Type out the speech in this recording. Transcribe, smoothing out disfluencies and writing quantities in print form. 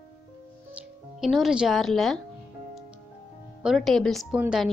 இன்னொரு ஜாரில் 1 table spoon.